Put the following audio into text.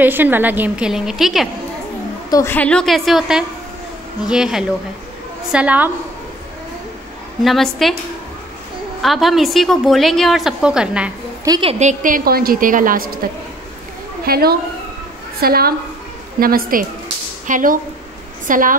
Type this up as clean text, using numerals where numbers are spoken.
वाला गेम खेलेंगे, ठीक है। तो हेलो कैसे होता है? ये हेलो है। सलाम, नमस्ते। अब हम इसी को बोलेंगे और सबको करना है, ठीक है। देखते हैं कौन जीतेगा लास्ट तक। हेलो, सलाम, नमस्ते। हेलो, सलाम।